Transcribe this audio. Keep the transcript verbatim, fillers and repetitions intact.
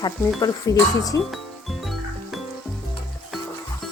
সাত মিনিট পর ফিরে এসেছি।